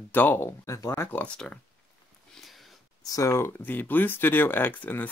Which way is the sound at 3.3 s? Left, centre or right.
Left.